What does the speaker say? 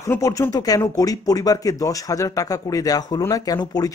এখনো পর্যন্ত কেন গরিব পরিবারকে 10,000 টাকা করে দেওয়া হলো না? কেন?